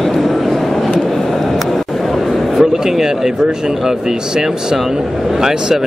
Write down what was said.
We're looking at a version of the Samsung i7.